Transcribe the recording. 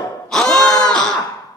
Ah!